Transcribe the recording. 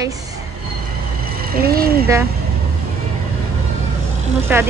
Linda. Vou mostrar de